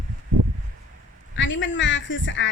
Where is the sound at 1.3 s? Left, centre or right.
Left.